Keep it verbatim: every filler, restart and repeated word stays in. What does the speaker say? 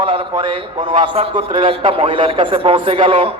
বলার পরে বনু আসাদ গোত্রের একটা মহিলার কাছে পৌঁছে গেল।